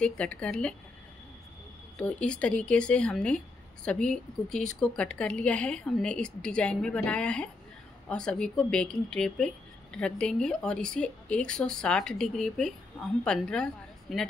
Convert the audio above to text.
Cut कर लें। तो इस तरीके से हमने सभी कुकीज़ को कट कर लिया है। हमने इस डिज़ाइन में बनाया है और सभी को बेकिंग ट्रे पे रख देंगे और इसे 160 डिग्री पे हम 15 मिनट।